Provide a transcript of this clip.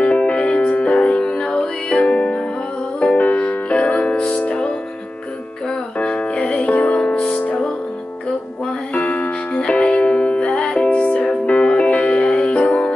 Games, and I know you know you missed out on a good girl. Yeah, you missed out on a good one. And I know that I deserve more. Yeah, you.